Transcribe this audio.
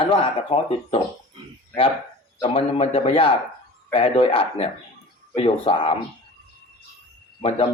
ว่ากระท้อจุดจบนะครับ แต่มันจะไปยากแปลโดยอัดเนี่ย ประโยค3มันจะ